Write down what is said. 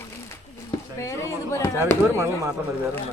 ചകിരിച്ചോറ് മണൽ മാത്രം മതി, വേറെ.